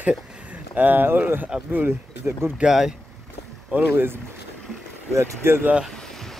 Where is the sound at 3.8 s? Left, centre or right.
Right.